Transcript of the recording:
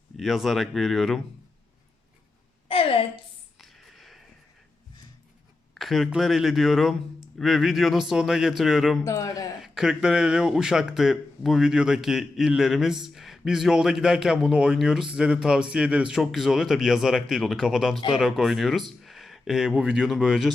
Yazarak veriyorum. Evet. Kırklareli diyorum ve videonun sonuna getiriyorum. Doğru. Kırklareli, Uşak'tı bu videodaki illerimiz. Biz yolda giderken bunu oynuyoruz. Size de tavsiye ederiz. Çok güzel oluyor. Tabii yazarak değil, onu kafadan tutarak oynuyoruz. Bu videonun böylece